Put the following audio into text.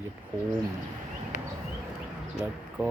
ภูมิ แล้วก็